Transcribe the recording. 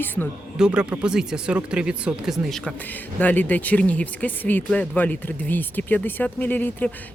Дійсно добра пропозиція, 43% знижка. Далі йде чернігівське світле, 2 літри 250 мл.